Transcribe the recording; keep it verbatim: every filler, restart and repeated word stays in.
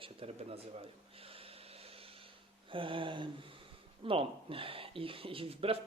Się te ryby nazywają. No i, i wbrew.